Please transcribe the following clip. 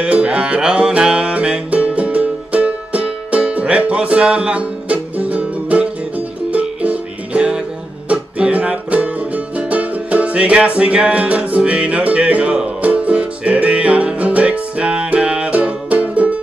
Γαρώναμε. Ρεποσαλά Σιγά σιγά σβήνω κι εγώ, ξέρει αν ξαναδώ.